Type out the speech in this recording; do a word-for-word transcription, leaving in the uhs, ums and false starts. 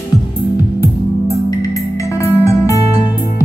(no speech)